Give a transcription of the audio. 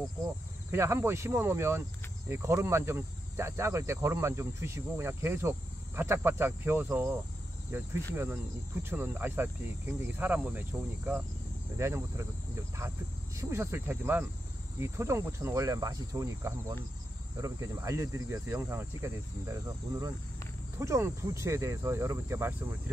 없고 그냥 한번 심어 놓으면 거름만 좀 작을 때 거름만 좀 주시고 그냥 계속 바짝바짝 비워서 드시면은 이 부추는 아시다시피 굉장히 사람 몸에 좋으니까 내년부터라도 이제 다 심으셨을 테지만 이 토종 부추는 원래 맛이 좋으니까 한번 여러분께 좀 알려드리기 위해서 영상을 찍게 됐습니다. 그래서 오늘은 토종 부추에 대해서 여러분께 말씀을 드렸.